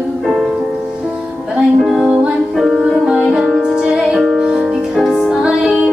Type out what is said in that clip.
But I know I'm who I am today because I